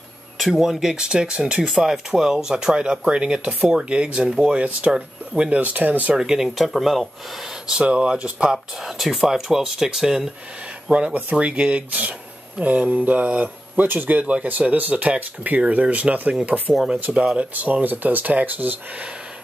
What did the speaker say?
Two 1 gig sticks and two 512s. I tried upgrading it to 4 gigs, and boy, Windows 10 started getting temperamental. So I just popped two 512 sticks in, run it with 3 gigs, and which is good. Like I said, this is a tax computer. There's nothing performance about it as long as it does taxes.